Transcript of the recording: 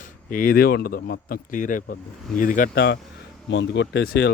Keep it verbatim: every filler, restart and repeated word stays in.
ఏది ఉండదు, మొత్తం క్లియర్ అయిపోద్ది. ఇది గట్టా మందు కొట్టేసి.